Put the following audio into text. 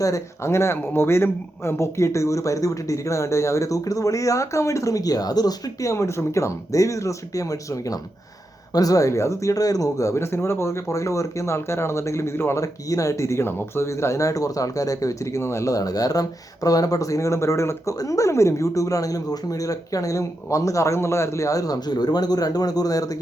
അങ്ങനെ മൊബൈലും പൊക്കിയിട്ട് ഒരു പരിധി വിട്ടിട്ട് ഇരിക്കണ കണ്ടു കഴിഞ്ഞാൽ അവരെ തൂക്കിയെടുത്ത് വെളിയാക്കാൻ വേണ്ടി ശ്രമിക്കുക. അത് റെസ്ട്രിക്ട് ചെയ്യാൻ വേണ്ടി ശ്രമിക്കണം. ദയവ് റെസ്ട്രിക്ട് ചെയ്യാൻ വേണ്ടി ശ്രമിക്കണം. മനസ്സിലായില്ലേ? അത് തിയേറ്ററുകാർ നോക്കുക. പിന്നെ സിനിമയുടെ പുറകിൽ വർക്ക് ചെയ്യുന്ന ആൾക്കാരാണെന്നുണ്ടെങ്കിലും ഇതിൽ വളരെ കീനായിട്ട് ഇരിക്കണം. ഒബ്സർവ് ചെയ്തിട്ട് അതിനായിട്ട് കുറച്ച് ആൾക്കാരെയൊക്കെ വെച്ചിരിക്കുന്നത് നല്ലതാണ്. കാരണം പ്രധാനപ്പെട്ട സീനുകളും പരിപാടികളൊക്കെ എന്തായാലും വരും. യൂട്യൂബിലാണെങ്കിലും സോഷ്യൽ മീഡിയയിലൊക്കെ ആണെങ്കിലും വന്ന് കറങ്ങുന്നുള്ള കാര്യത്തിൽ യാതൊരു സംശയമില്ല. 1 മണിക്കൂർ 2 മണിക്കൂർ നേരത്തേക്ക്.